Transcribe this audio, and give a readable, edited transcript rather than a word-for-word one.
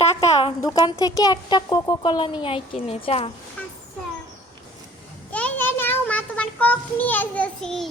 টাকা, দোকান থেকে একটা কোকা কোলা নিয়ে আয় কিনে, যা। আচ্ছা, এই যে নাও মা, তোমার কোক নিয়ে এসেছি।